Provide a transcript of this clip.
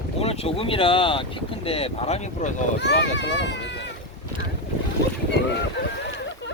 오늘 조금이라 피크인데 바람이 불어서 조황이 어떨려나 모르겠어요.